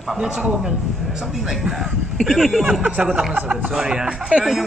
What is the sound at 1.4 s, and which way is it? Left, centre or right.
Speech, centre.